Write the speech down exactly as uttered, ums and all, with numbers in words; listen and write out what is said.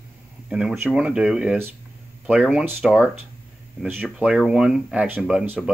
And then what you want to do is player one start, and this is your player one action button. So